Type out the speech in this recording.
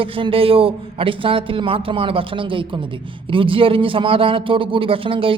ഇഞ്ചക്ഷന്റെയോ അടിസ്ഥാനത്തിൽ മാത്രമാണ് ഭക്ഷണം കഴിക്കുന്നത്. രുചിയറിഞ്ഞ് സമാധാനത്തോടു കൂടി ഭക്ഷണം.